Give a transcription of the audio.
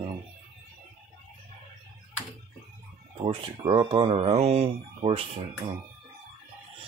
Forced to grow up on her own, forced to.